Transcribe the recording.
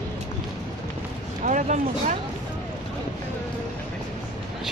Ahora vamos a...